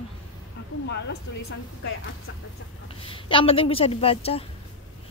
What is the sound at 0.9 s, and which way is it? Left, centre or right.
Speech, left.